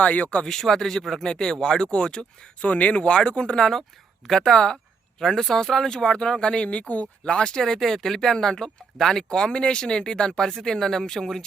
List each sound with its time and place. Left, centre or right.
0.0 s speech: left
0.4 s speech: centre
2.6 s speech: left
7.3 s speech: centre